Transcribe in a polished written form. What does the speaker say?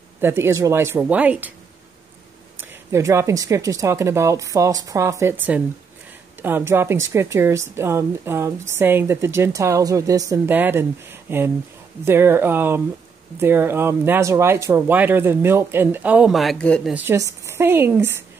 that the Israelites were white. They're dropping scriptures talking about false prophets and dropping scriptures saying that the Gentiles are this and that, and their Nazarites were whiter than milk, and oh my goodness, just things.